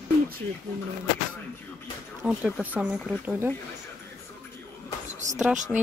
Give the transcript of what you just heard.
Цвет мне нравится. Вот это самый крутой, да? Страшный.